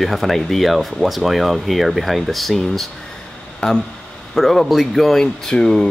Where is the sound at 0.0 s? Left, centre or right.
Centre.